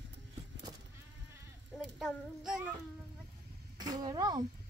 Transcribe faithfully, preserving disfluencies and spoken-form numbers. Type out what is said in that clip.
برام.